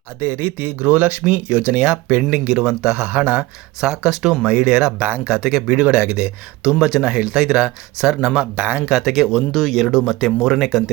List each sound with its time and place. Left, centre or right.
0.2 s speech: right
2.5 s speech: centre
3.1 s speech: right
3.8 s speech: centre
4.4 s speech: centre
5.3 s speech: centre
5.7 s speech: right
6.7 s speech: centre
8.4 s speech: right
8.9 s speech: centre